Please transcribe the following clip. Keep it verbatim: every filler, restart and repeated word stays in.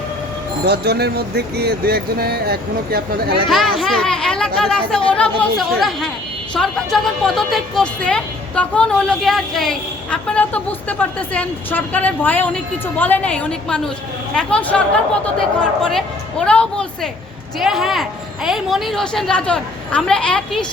দশজনের মধ্যে কি দুই একজনে এখনো কি আপনার এলাকায় আছে? হ্যাঁ হ্যাঁ হ্যাঁ এলাকার আছে, তাদের সাথে কি কথা ওরা বলছে, ওরা হ্যাঁ, সরকার যখন পদত্যাগ করছে তখন হলো গিয়া যে আপনারা তো বুঝতে পারতেছেন সরকারের ভয়ে অনেক কিছু বলে নাই অনেক মানুষ। এখন সরকার পদত্যাগ হওয়ার পরে ওরাও বলছে যে হ্যাঁ, এই মনির হোসেন রাজন আমরা একই।